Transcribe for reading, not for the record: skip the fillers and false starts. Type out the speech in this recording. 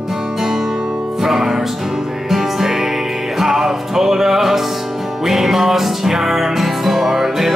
From our school days they have told us we must yearn for little.